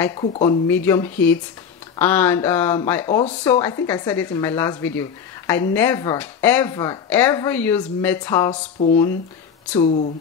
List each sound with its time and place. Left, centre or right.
0.0 s speech: centre